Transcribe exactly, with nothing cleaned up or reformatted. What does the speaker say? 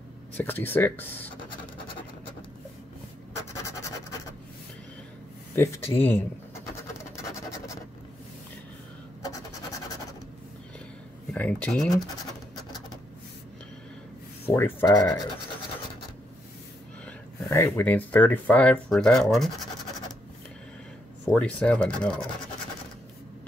sixty-six, fifteen, nineteen, forty-five. All right, we need thirty-five for that one. forty-seven, no.